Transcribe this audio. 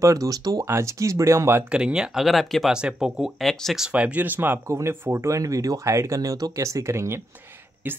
पर दोस्तों आज की इस वीडियो में हम बात करेंगे, अगर आपके पास है Poco X6 5G और इसमें आपको अपने photo and video hide करने हो तो कैसे करेंगे। इस